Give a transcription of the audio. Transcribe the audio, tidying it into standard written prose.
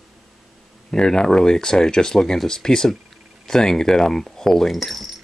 You're not really excited just looking at this piece of thing that I'm holding.